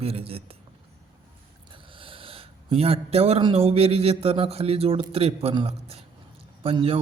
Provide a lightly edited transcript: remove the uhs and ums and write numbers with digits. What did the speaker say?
बेरीज येते. या अट्ट्यावर 9 बेरीज येताना खाली जोड 53 लागते. पंजा.